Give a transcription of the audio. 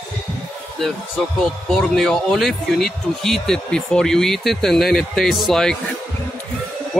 The so-called Borneo olive, you need to heat it before you eat it, and then it tastes like,